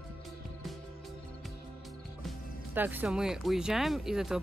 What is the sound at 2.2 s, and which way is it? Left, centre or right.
Speech, centre.